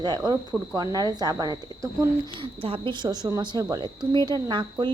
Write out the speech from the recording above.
যায় ওর ফুড কর্নারে চা বানাতে। তখন ঝাঁপির শ্বশুরমশাই বলে, তুমি এটা না করলে।